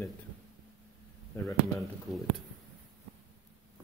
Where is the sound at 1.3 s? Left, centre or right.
Centre.